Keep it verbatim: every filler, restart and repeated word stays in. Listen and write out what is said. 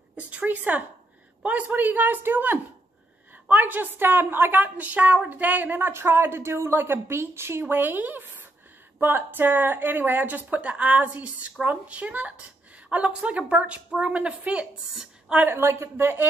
It's Teresa. Boys, what are you guys doing? I just, um, I got in the shower today and then I tried to do like a beachy wave. But uh, anyway, I just put the Aussie scrunch in it. It looks like a birch broom in the fits. I like the